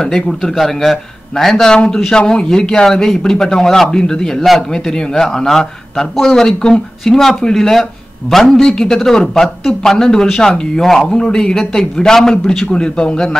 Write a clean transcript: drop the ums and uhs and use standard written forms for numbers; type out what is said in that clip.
கொடுத்துருக்காருங்க. நயன்தாராவும் த்ரிஷாவும் இயற்கையாகவே இப்படிப்பட்டவங்க தான் அப்படின்றது எல்லாருக்குமே தெரியுங்க. ஆனால் தற்போது வரைக்கும் சினிமா ஃபீல்டில் வந்து கிட்டத்தட்ட ஒரு 10-12 வருஷம் ஆகியும் அவங்களுடைய இடத்தை விடாமல் பிடிச்சு கொண்டிருப்பவங்க.